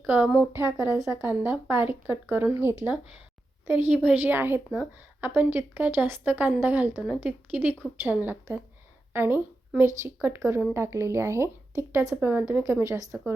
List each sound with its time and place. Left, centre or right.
0.0 s speech: right
0.5 s speech: right
1.2 s a woman's voice: right
12.8 s speech: right